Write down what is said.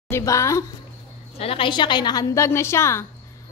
Di ba? Sana kay siya kay nahandag na siya.